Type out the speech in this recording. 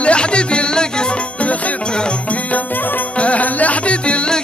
الحديد اللقس الخير أهل الحديد.